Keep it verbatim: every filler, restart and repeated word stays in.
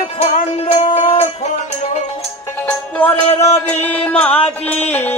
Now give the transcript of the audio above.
খণ্ড খণ্ড পরে রবি মাটি।